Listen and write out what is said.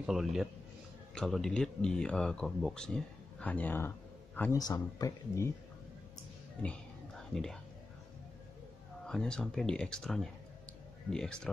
Kalau dilihat di cover boxnya hanya sampai di ini, nah, ini dia, hanya sampai di ekstranya, di ekstra.